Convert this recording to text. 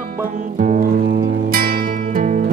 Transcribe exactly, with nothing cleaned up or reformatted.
Bâng khuâng.